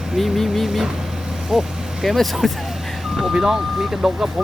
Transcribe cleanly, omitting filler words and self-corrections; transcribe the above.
มี โอ้ แกไม่สนใจ โอ้ พี่น้อง มีกระดกครับผม